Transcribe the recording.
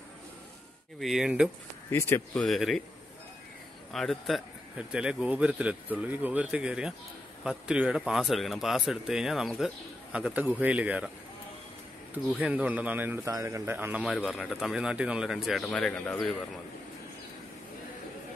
വീണ്ടും ഈ സ്റ്റെപ്പ് കയറി അടുത്ത ചില ഗോപുരത്തിലെത്തുള്ളൂ. ഈ ഗോപുരത്തിൽ കയറിയാൽ 10 രൂപയുടെ പാസ് എടുക്കണം. പാസ് എടുത്തു കഴിഞ്ഞാൽ നമുക്ക് അകത്തെ ഗുഹയിൽ കയറാം. ഇത് ഗുഹ എന്തുണ്ടെന്നാണ് എന്നോട് താഴെ കണ്ട അണ്ണന്മാർ പറഞ്ഞിട്ട്, തമിഴ്നാട്ടിൽ നിന്നുള്ള രണ്ട് ചേട്ടന്മാരെ കണ്ട അവർ പറഞ്ഞത്.